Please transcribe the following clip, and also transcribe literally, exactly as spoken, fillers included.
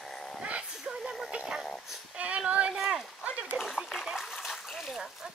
あ、すごいね、持ってきた。えらいね。あんた見て見てて。なんで。